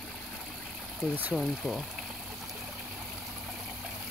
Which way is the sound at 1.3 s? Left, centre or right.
Centre.